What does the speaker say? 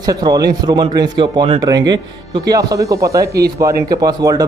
Seth Rollins Roman Reigns के opponent रहेंगे, क्योंकि आप सभी को पता है कि इस बार इनके पास वर्ल्ड